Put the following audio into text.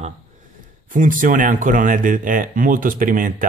funzione ancora non è molto sperimentale.